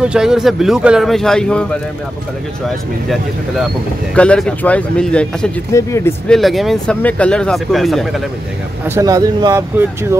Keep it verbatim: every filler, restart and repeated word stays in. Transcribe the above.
चाहिए जैसे blue colour में चाहिए हो, कलर में आपको कलर की चॉइस मिल जाती है, इसमें कलर आपको मिल जाएगा, कलर की चॉइस मिल जाएगी। अच्छा, जितने भी डिस्प्ले लगे हुए हैं इन सब में कलर्स आपको मिल जाएंगे, कलर मिल जाएगा। अच्छा नाज़रीन, मैं आपको एक चीज़।